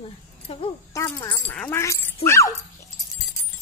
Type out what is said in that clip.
ସବୁ। ମାମା।